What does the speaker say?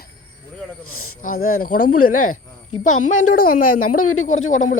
അതെ അല്ലേ, കുടംപുളി അല്ലേ? ഇപ്പം അമ്മ എന്റെ കൂടെ വന്നായിരുന്നു. നമ്മുടെ വീട്ടിൽ കുറച്ച് കുടംപുളി.